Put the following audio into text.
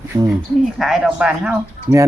มีขายดอกบ้านเฮา แม่น